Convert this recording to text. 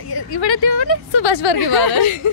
ഇവിടെ എത്തിയപ്പോൾ സുഭാഷ് പാർക്കിൽ പോകാം.